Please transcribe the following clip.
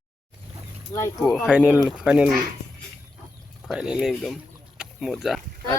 Final final final एकदम मजा।